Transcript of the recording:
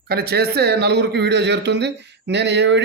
కానీ చేస్తే నలుగురికి వీడియో చేరుతుంది. నేను ఏ వీడియో.